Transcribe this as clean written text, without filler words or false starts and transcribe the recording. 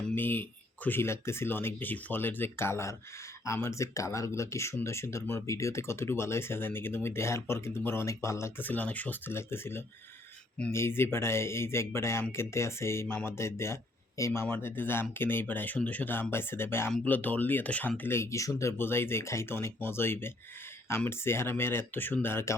এমনি খুশি লাগতেছিল অনেক বেশি। ফলের যে কালার, আমার যে কালারগুলো কি সুন্দর সুন্দর, মোর ভিডিওতে কতটুকু ভালো হয়েছে জানি, কিন্তু মুই দেখার পর কিন্তু মোর অনেক ভালো লাগতেছিল, অনেক স্বস্তি লাগতেছিল। এই যে বেড়ায়, এই যে এক বেড়ায় আম কিনতে আছে এই মামার দেয়া, এই মামার দাইতে যে আম কিনে এই বেড়ায় সুন্দর সুন্দর আম পাইছে দেবে। আমগুলো ধরলি এত শান্তি লাগে, কি সুন্দর বোঝাই যায়, খাইতে অনেক মজা হইবে। আমের চেহারা মেহারা এত সুন্দর। আর।